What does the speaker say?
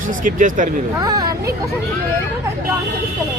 Skip చేస్తారు మీరు. అన్ని క్వశ్చన్స్ ఏది కూడా కరెక్ట్గా ఆన్సర్ ఇస్తలేరు.